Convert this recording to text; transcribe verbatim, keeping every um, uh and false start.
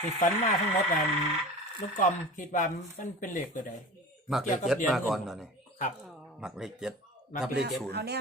ที่ฝันมาทั้งหมดนั้นลูกกอมคิดว่ามันเป็นเลขตัวใด มักเลขเจ็ดมาก่อนตอนนี้ ครับ มักเลขเจ็ด มัก กับเลขศูนย์ เอาแนว